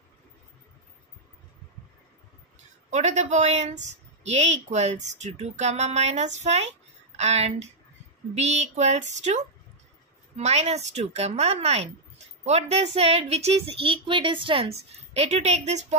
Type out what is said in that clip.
What are the points? A equals to 2 comma minus 5 and B equals to minus 2 comma 9. What they said, which is equidistance? Let you take this point.